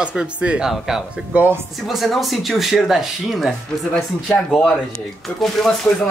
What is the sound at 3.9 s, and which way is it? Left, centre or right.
Speech, centre.